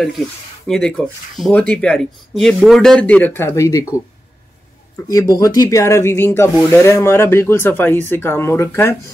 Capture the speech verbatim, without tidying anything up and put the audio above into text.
की। ये देखो बहुत ही प्यारी ये बॉर्डर दे रखा है भाई, देखो ये बहुत ही प्यारा वीविंग का बॉर्डर है हमारा, बिल्कुल सफाई से काम हो रखा है।